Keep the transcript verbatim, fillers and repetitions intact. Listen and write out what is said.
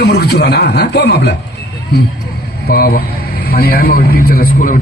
முறுக்கு சொல்றானா? போ மாப்ள. ம், பாவம், அநியாயமா ஒரு டீச்சரை ஸ்கூலை விட்டு.